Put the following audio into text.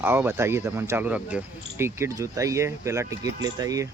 આવો બતાવીએ તમને, ચાલુ રાખજો. ટિકિટ જોતા આવીએ, પહેલાં ટિકિટ લેતા આવીએ.